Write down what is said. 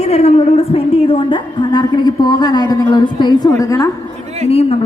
നേരം നമ്മളോട് കൂടെ സ്പെൻഡ് ചെയ്തുകൊണ്ട് അനാർക്കലിക്ക് പോകാനായിട്ട് നിങ്ങളൊരു സ്പേസ് കൊടുക്കണം. ഇനിയും നമ്മൾ.